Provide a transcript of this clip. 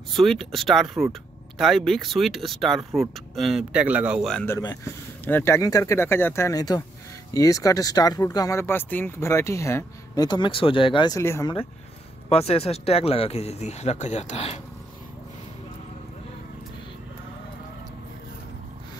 Sweet star fruit, Thai big sweet star fruit tag लगा हुआ है अंदर में, टैगिंग करके रखा जाता है, नहीं तो ये इसका स्टार फ्रूट का हमारे पास 3 वैरायटी है, नहीं तो मिक्स हो जाएगा, इसलिए हमारे पास ऐसा टैग लगा के रखा जाता है।